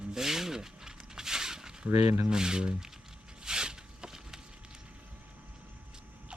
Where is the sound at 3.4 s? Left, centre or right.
Centre.